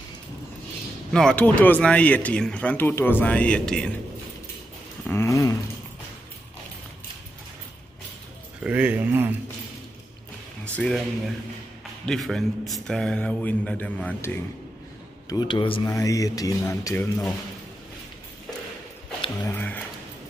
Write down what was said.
No, 2018. From 2018. For real, man. I see them there. Different style of window them and thing. 2018 until now.